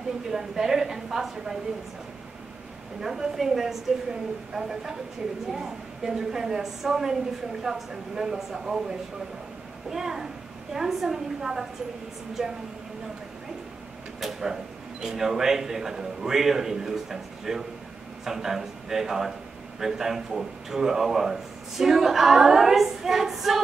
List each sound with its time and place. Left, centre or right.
0.3 s speech: centre
3.0 s a woman's voice: centre
14.2 s speech: centre